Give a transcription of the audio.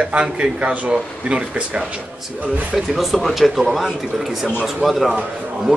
Anche in caso di non ripescaggio. Sì, allora in effetti il nostro progetto va avanti perché siamo una squadra molto